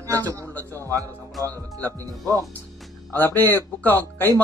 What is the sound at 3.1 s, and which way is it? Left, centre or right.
Speech, left.